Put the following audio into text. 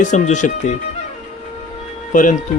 समजू शकते, परंतु.